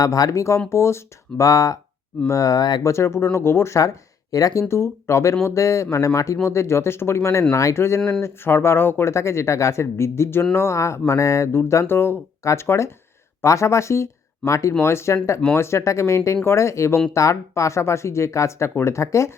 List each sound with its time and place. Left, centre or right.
0.0 s speech: left
2.8 s speech: left
4.7 s speech: left